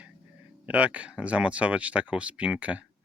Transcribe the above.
Jak zamocować taką spinkę?